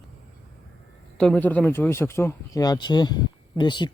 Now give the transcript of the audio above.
તો મિત્રો, તમે જોઈ શકશો કે આ છે દેશી.